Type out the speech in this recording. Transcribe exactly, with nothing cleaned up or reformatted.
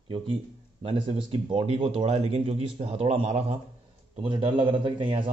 क्योंकि मैंने सिर्फ इसकी बॉडी को तोड़ा है, लेकिन क्योंकि इस पर हथौड़ा मारा था तो मुझे डर लग रहा था कि कहीं ऐसा।